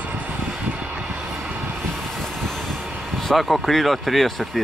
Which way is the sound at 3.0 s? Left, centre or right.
Centre.